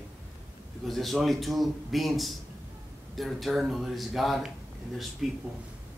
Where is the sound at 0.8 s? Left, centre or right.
Centre.